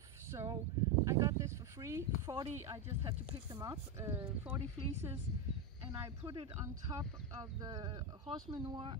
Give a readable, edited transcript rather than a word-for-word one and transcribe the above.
So I got this for free, 40, I just had to pick them up, 40 fleeces, and I put it on top of the horse manure.